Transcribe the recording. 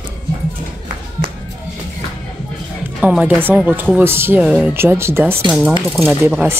En magasin, on retrouve aussi du Adidas maintenant. Donc on a des bracelets.